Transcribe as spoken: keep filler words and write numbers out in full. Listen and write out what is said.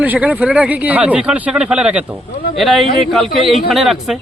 সেখানে ফেলে রাখে কি এগুলো? হ্যাঁ, যেখানে সেখানে ফেলে রাখে তো এরা। এই যে কালকে এইখানে রাখছে।